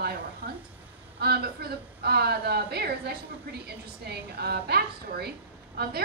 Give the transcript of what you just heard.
Or hunt. But for the bears, they actually have a pretty interesting backstory. They're